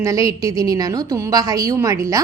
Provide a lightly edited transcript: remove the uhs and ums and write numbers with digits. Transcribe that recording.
ಇಟ್ಟಿದ್ದೀನಿ ನಾನು, ತುಂಬ ಹೈಯೂ ಮಾಡಿಲ್ಲ.